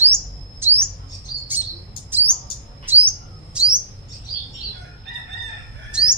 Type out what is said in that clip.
(no speech)